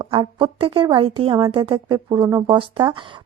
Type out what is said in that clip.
আর প্রত্যেকের বাড়িতেই আমাদের দেখবে পুরনো বস্তা।